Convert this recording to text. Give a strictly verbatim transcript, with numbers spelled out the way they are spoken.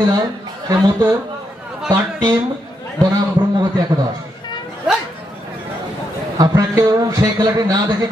সে মতো তার টিম বনাম ব্রহ্মগতি একাদশ। আপনারা কেউ সেই খেলাটি না দেখে।